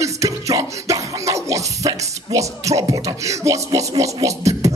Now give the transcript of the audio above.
The scripture that Hannah was vexed, was troubled, was depressed.